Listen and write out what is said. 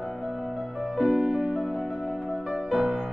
(no speech)